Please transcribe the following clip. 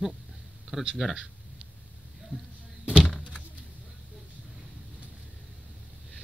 Ну, короче, гараж.